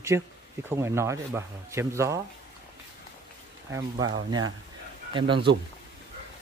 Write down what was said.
Trước chứ không phải nói để bảo chém gió. Em vào nhà em đang dùng.